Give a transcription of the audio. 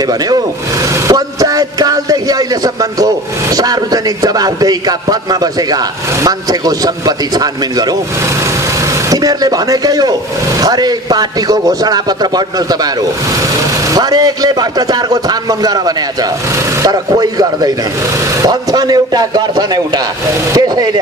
भन्यो पञ्चायत कालदेखि अहिलेसम्मको सार्वजनिक जवाफदेहीका पदमा बसेका मान्छेको सम्पत्ति छानबिन गरौँ। तिमीहरूले भनेकै हो, हरेक पार्टीको घोषणापत्र पढ्नुहोस् तपाईँहरू, हरेकले भ्रष्टाचारको छानबिन गर भनेको छ, तर कोही गर्दैनन्। भन्छन् एउटा, गर्छन् एउटा। त्यसैले।